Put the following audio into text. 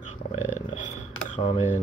Common, common.